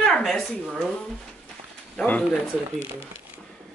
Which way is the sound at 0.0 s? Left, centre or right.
Centre.